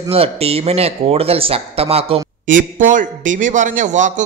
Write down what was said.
ടീമിനെ കൂടുതൽ ശക്തമാക്കും. ഇപ്പോൾ ഡിമി പറഞ്ഞ വാക്കുകൾ.